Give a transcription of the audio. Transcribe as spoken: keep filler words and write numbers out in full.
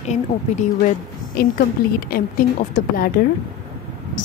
In O P D with incomplete emptying of the bladder.